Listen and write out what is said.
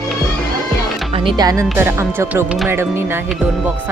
आणि त्यानंतर आमच्या प्रभू मॅडमनी ना हे दोन बॉक्स.